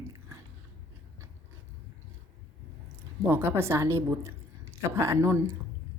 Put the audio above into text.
บอกกับพระสารีบุตรกับพระอานนท์